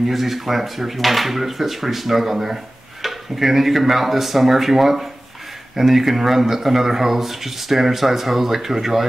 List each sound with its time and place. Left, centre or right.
0.1 s speech: centre